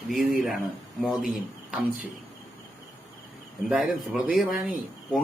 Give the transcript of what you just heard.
രീതിയിലാണ് മോദിയും അമിത്ഷയും. എന്തായാലും സ്മൃതി ഇറാനി.